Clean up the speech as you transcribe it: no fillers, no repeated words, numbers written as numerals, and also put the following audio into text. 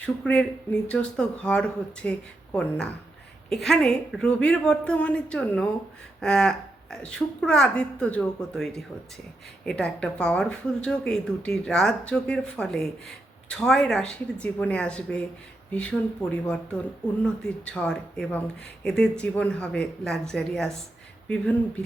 শুক্রের নিচস্থ ঘর হচ্ছে কন্যা। এখানে রবির বর্তমানের জন্য শুক্র আদিত্য যোগও তৈরি হচ্ছে। এটা একটা পাওয়ারফুল যোগ। এই দুটি রাজযোগের ফলে 6 রাশির জীবনে আসবে ভীষণ পরিবর্তন, উন্নতির ঝড় এবং এদের জীবন হবে লাক্সারিয়াস, বিভিন্ন।